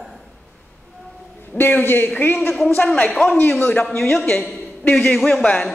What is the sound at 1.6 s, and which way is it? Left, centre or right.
Speech, left.